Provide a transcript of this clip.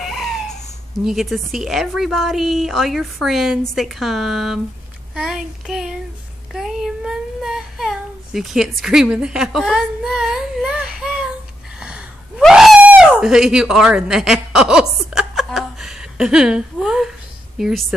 And you get to see everybody, all your friends that come. I can't scream in the house. You can't scream in the house. I'm not in the house. Woo! You are in the house. Oh. Whoops. You're so